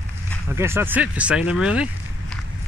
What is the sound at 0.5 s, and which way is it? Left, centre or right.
Speech, centre.